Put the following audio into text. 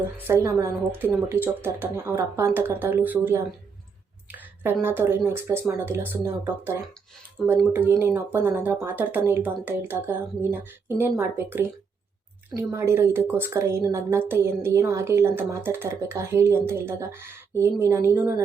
ಸರಿ ನಮ್ಮ ನಾನು ಹೋಗ್ತೀನಿ ಅಂದ್ಬಿಟ್ಟು ಈಚೆ ಹೋಗ್ತಾ ಇರ್ತಾನೆ. ಅವ್ರ ಅಪ್ಪ ಅಂತ ಕರೆದಾಗಲೂ ಸೂರ್ಯ ರಂಗನಾಥ್ ಅವ್ರು ಏನು ಎಕ್ಸ್ಪ್ರೆಸ್ ಮಾಡೋದಿಲ್ಲ, ಸುಮ್ಮನೆ ಹೊರ್ಟೋಗ್ತಾರೆ. ಬಂದ್ಬಿಟ್ಟು ಏನೇನು ಅಪ್ಪ ನನ್ನ ಹತ್ರ ಮಾತಾಡ್ತಾನೆ ಇಲ್ವಾ ಅಂತ ಹೇಳಿದಾಗ ಮೀನಾ, ಇನ್ನೇನು ಮಾಡ್ಬೇಕ್ರಿ, ನೀವು ಮಾಡಿರೋ ಇದಕ್ಕೋಸ್ಕರ ಏನು ನಗ್ನಗ್ತಾ ಏನೂ ಆಗೇ ಇಲ್ಲ ಅಂತ ಮಾತಾಡ್ತಾ ಇರಬೇಕಾ ಹೇಳಿ ಅಂತ ಹೇಳಿದಾಗ, ಏನು ಮೀನಾ ನೀನು.